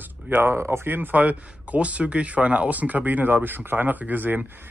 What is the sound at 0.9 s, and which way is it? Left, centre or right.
Speech, right.